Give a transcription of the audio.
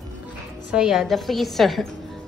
So yeah, the freezer.